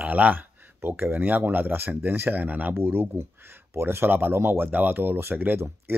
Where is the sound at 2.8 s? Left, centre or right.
Right.